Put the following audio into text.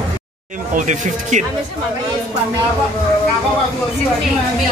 Of the fifth kid.